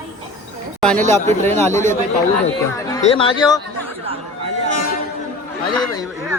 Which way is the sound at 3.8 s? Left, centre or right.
Centre.